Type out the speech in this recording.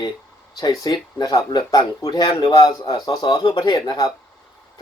ใช้สิทธิ์นะครับเลือกตั้งผู้แทนหรือว่าสสทั่วประเทศนะครับ